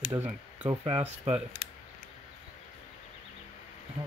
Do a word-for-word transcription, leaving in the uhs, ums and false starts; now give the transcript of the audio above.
It doesn't go fast, but